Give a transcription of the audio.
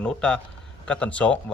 Nút cắt tần số.